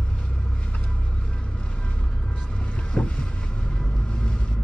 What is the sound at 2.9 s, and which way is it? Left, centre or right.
Boat, left.